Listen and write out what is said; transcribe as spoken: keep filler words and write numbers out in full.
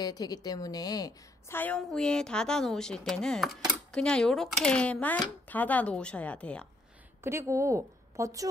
되기 때문에 사용 후에 닫아 놓으실 때는 그냥 요렇게만 닫아 놓으셔야 돼요. 그리고 버추.